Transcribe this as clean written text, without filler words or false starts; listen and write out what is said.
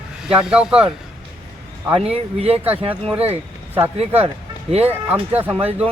जाटगावकर आणि विजय काशीनाथ मोरे साक्रीकर हे आमच्या समाज दोन.